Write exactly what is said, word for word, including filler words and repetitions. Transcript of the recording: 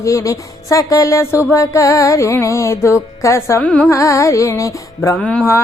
సకల శుభకారిణి దుఃఖ సంహారిణి బ్రహ్మ.